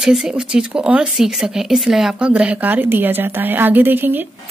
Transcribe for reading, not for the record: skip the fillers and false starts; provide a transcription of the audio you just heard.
अच्छे से उस चीज को और सीख सकें, इसलिए आपका गृह कार्य दिया जाता है। आगे देखेंगे।